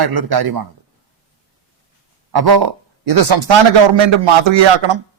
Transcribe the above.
ഒരു കാര്യമാണിത്. അപ്പോ ഇത് സംസ്ഥാന ഗവൺമെന്റ് മാതൃകയാക്കണം.